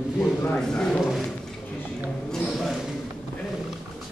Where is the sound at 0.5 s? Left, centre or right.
Centre.